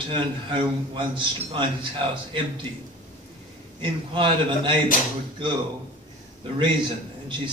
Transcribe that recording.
Returned home once to find his house empty. He inquired of a neighbourhood girl the reason, and she